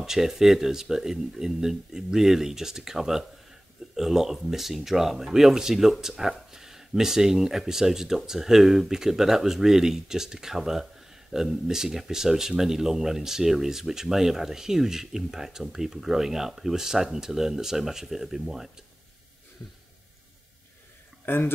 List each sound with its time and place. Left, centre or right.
0.0 s speech: centre
21.3 s speech: left